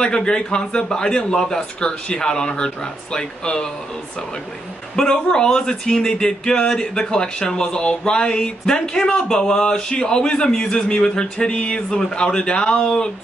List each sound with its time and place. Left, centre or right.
0.0 s speech: left
5.0 s speech: left